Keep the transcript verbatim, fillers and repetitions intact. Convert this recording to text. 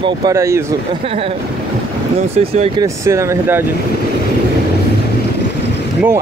Valparaíso. Não sei se vai crescer, na verdade. Bom,